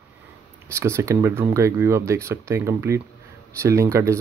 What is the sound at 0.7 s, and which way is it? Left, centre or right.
Speech, centre.